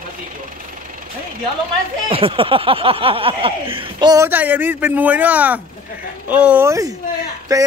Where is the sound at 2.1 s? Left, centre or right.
Centre.